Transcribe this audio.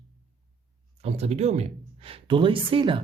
Anlatabiliyor muyum? Dolayısıyla